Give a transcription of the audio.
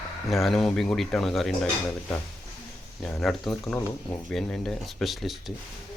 ഞാനും മുബിയും കൂടിയിട്ടാണ് കറി ഉണ്ടാക്കുന്നത് കേട്ടോ. ഞാനടുത്ത് നിൽക്കണുള്ളൂ, മുബി തന്നെ എന്റെ സ്പെഷ്യലിസ്റ്റ്.